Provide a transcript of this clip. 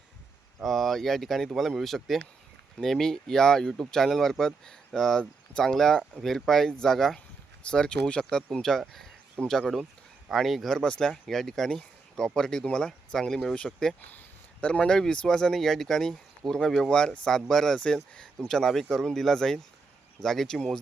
या ठिकाणी तुम्हाला मिळू शकते. नेहमी या यूट्यूब चॅनलमार्फत चांगल्या व्हेरीफाय जागा सर्च होऊ शकतात तुमच्याकडून आणि घर बसल्या या ठिकाणी प्रॉपर्टी तुम्हाला चांगली मिळू शकते. तर मंडळी, विश्वासाने या ठिकाणी पूर्ण व्यवहार सातबारा असेल तुमच्या नावे करून दिला जाईल. जागेची मोजणी.